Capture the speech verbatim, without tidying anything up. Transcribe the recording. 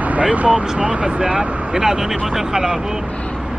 והיו פה משמרות הזיעה. הנה אדוני, בוא אתן לך לעבור.